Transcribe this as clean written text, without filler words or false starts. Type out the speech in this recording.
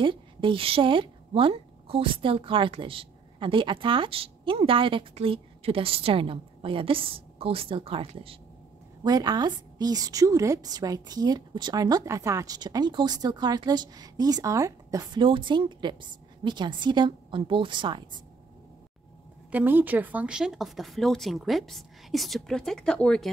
They share one costal cartilage and they attach indirectly to the sternum via this costal cartilage. Whereas these two ribs right here, which are not attached to any costal cartilage, these are the floating ribs. We can see them on both sides. The major function of the floating ribs is to protect the organ.